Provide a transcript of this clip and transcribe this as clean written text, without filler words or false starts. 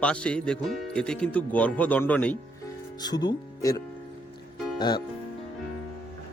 পাশে দেখুন, এতে কিন্তু গর্ভদণ্ড নেই, শুধু এর।